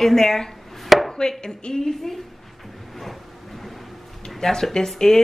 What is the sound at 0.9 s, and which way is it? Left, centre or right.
Chopping, centre.